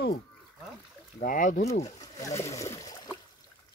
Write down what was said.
গাও ধুলু।